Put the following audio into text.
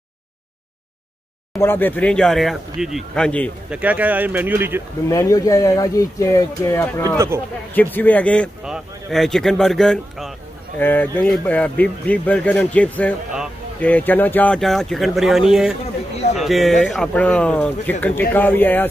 بڑا بہترین جا رہا۔ جی، جی۔ ہاں جی۔ تے کیا کیا ہے مینیو وچ؟ مینیو چ آئے گا جی، اپنا چپس بھی ہیگے، ہاں۔ چکن برگر، ہاں۔ بیف برگر اینڈ چپس، ہاں۔ تے چنا چاٹ ہے، چکن بریانی ہے، تے اپنا چکن ٹکا بھی آیا۔